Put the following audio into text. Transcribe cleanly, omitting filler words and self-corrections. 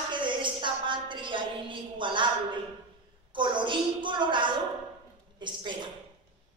De esta patria inigualable, colorín colorado, espera.